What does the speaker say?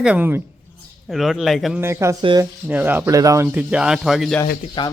કે મમ્મી રોટલા કરી નાખાશે ને હવે આપણે રાવણ થઈ ગયા, 8 વાગી જાય કામ.